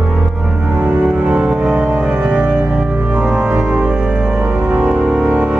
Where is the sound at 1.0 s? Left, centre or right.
Right.